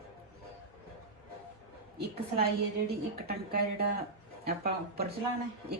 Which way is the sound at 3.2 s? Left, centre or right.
Right.